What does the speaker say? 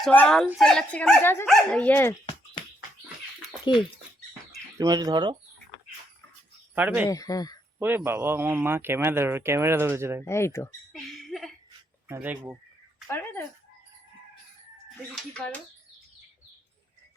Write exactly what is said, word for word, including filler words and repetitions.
চল। চেল্লাচ্ছে কেন? যা যা যা। ইয়ে কি? তুমি একটু ধরো, পারবে? হ্যাঁ। ওরে বাবা, আমার মা ক্যামেরা ধরে ক্যামেরা ধরেছে দেখ। এই তো। হ্যাঁ, দেখবো। পারবে তো? দেখি কি পারো।